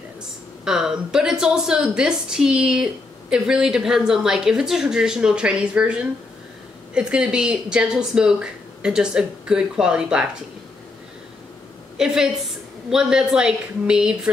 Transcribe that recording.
It is. But it's also, this tea, it really depends on, like, if it's a traditional Chinese version, it's going to be gentle smoke and just a good quality black tea. If it's one that's like made for